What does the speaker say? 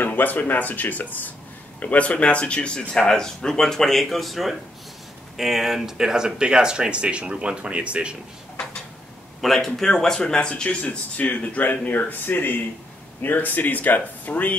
In Westwood, Massachusetts. And Westwood, Massachusetts has Route 128 goes through it, and it has a big-ass train station, Route 128 station. When I compare Westwood, Massachusetts to the dreaded New York City, New York City's got three